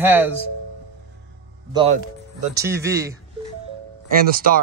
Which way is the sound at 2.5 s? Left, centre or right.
Centre.